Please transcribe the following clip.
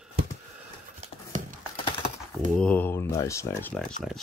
Whoa, nice, nice, nice, nice.